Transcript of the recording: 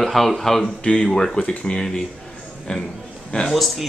How do you work with the community? And yeah. Mostly.